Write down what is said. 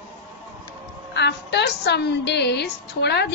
After some days, થોડા.